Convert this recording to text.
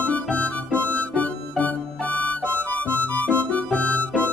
(no speech)